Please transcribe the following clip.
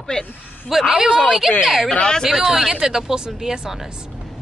But maybe when we get there, maybe when we get there, they'll pull some BS on us.